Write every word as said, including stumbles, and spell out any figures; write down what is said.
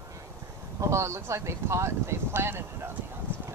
Although it looks like they pot they planted it on the outside.